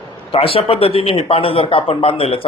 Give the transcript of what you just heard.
तर अशा पद्धतीने हे पानं जर का आपण बांधायला.